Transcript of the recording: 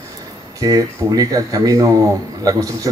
Que publica El Camino, la construcción.